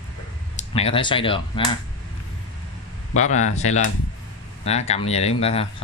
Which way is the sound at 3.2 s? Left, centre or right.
Left.